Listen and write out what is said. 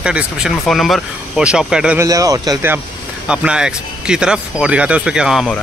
Description में phone number और shop का एड्रेस मिल जाएगा। और चलते हैं आप अपना एक्स की तरफ और दिखाते हैं उस पर क्या काम हो रहा है।